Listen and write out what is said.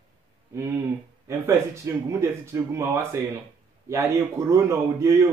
Ɛmfa asikyire ngu mu, de asikyire gu mu a wasɛe no. Yareɛ corona o deɛ yɛ.